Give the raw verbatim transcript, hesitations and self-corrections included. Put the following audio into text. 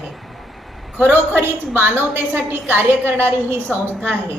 खरोखरीच मानवतेसाठी कार्य करणारी ही संस्था आहे.